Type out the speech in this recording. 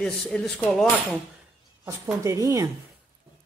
Eles colocam as ponteirinhas.